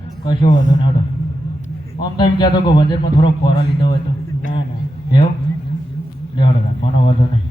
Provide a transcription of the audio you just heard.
કશો વાંધો નહીં, હડો. આમ તો એમ કહેતો કે વજનમાં થોડો ખોરા લીધો હોય તો. ના ના. એવું લે હડો તાન, મને વાંધો નહીં.